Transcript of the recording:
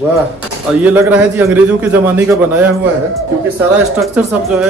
वाह, और ये लग रहा है जी अंग्रेजों के जमाने का बनाया हुआ है, क्योंकि सारा स्ट्रक्चर सब जो है।